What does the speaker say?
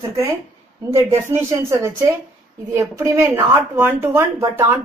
கொடுத்துருக்கிறேன். இந்த டெஃபினிஷன்ஸை வச்சு இது எப்படியுமே not one to one but on.